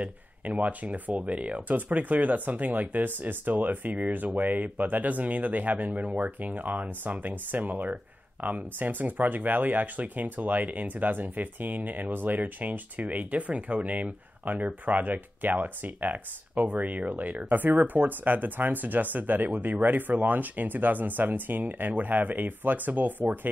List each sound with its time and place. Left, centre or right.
0.0 s speech: right